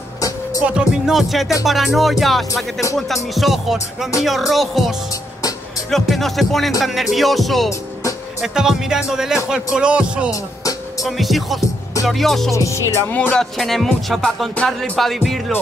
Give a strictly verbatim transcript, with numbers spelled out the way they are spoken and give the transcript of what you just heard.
Cuatro mil noches de paranoias, la que te cuentan mis ojos, los míos rojos, los que no se ponen tan nerviosos. Estaba mirando de lejos el coloso, con mis hijos gloriosos. Sí, sí, los muros tienen mucho para contarlo y para vivirlo.